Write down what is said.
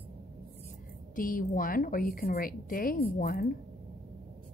D1, or you can write day 1.